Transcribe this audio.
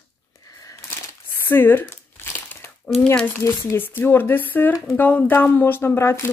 Сыр. У меня здесь есть твердый сыр, галдам, можно брать.